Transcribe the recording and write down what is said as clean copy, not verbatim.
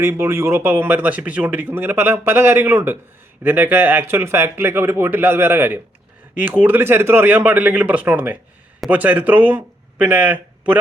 കഴിയുമ്പോൾ യൂറോപ്പ് അവന്മാർ നശിപ്പിച്ചുകൊണ്ടിരിക്കുന്നു. ഇങ്ങനെ പല പല കാര്യങ്ങളുണ്ട്. ഇതിന്റെയൊക്കെ ആക്ച്വൽ ഫാക്റ്റിലേക്ക് അവർ പോയിട്ടില്ല, അത് വേറെ കാര്യം. ഈ കൂടുതൽ ചരിത്രം അറിയാൻ പാടില്ലെങ്കിലും പ്രശ്നമാണെന്നേ. ഇപ്പോൾ ചരിത്രവും പിന്നെ